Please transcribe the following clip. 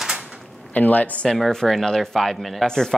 And let simmer for another 5 minutes. After